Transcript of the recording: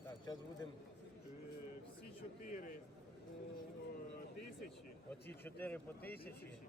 Так, зараз будемо Всі чотири по тисячі. Оці 4 по тисячі.